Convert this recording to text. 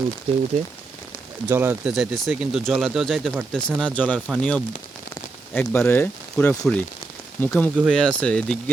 উঠতে উঠে জলাতে যাইতেছে, কিন্তু জলাতেও যাইতে পারতেছে না। জলার পানিও একবারে পুরোপুরি মুখোমুখি হয়ে আছে। এদিক।